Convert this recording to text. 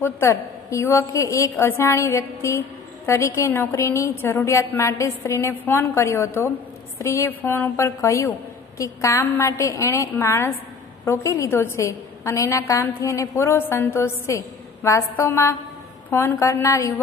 ઉત્તર: યુવકે એક અજાણી વ્યક્તિ તરીકે નોકરીની જરૂરિયાત માટે સ્ત્રીને ફોન કર્યો હતો. સ્ત્રીએ ફોન ઉપર કહ્યું કે કામ માટે એણે માણસ રોકી લીધો છે અને એના કામથી એને પૂરો સંતોષ છે. વાસ્તવમાં ફોન કરનાર યુવક.